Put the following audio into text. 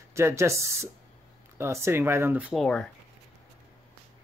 Just sitting right on the floor.